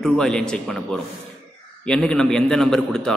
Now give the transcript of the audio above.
ட்ரூவா இல்லையான்னு செக் பண்ண போகிறோம். என்னுக்கு நம்ம எந்த நம்பர் கொடுத்தாலும்.